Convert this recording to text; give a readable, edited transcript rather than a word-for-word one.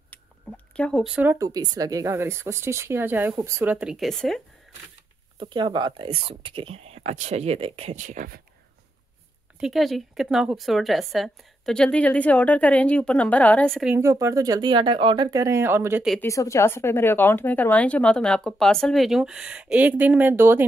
क्या खूबसूरत to piece लगेगा अगर इसको स्टिच किया जाए खूबसूरत तरीके से, तो क्या बात है इस सूट की। अच्छा ये देखें जी आप, ठीक है जी, कितना खूबसूरत ड्रेस है। तो जल्दी जल्दी से ऑर्डर करें जी, ऊपर नंबर आ रहा है स्क्रीन के ऊपर, तो जल्दी ऑर्डर करें और मुझे 3350 रुपये मेरे अकाउंट में करवाएं जमा, तो मैं आपको पार्सल भेजूँ एक दिन में, 2 दिन।